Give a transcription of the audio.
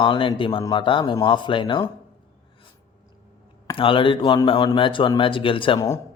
Online team అనమాట, మేము offline. Already one match గెలిచాము.